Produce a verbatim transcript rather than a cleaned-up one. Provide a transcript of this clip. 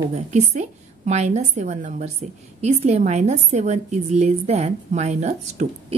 हो गया किससे minus seven number से इसलिए minus seven is less than minus two.